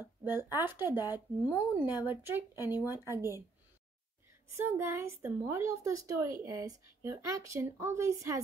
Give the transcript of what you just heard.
Well, after that, Moo never tricked anyone again. So guys, the moral of the story is your action always has